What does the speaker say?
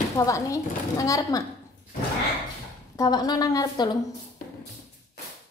Gawakne nang ngarep, Mak. Gawakno nang ngarep tolong.